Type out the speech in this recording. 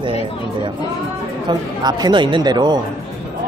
네, 뭔데요? 아, 배너 있는 대로.